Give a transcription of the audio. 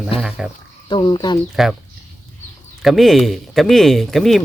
นะครับ ตรงกัน ครับก็มี